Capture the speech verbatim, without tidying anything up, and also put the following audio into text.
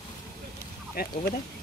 Eh, over there.